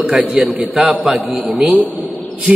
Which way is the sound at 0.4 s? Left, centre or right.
Centre.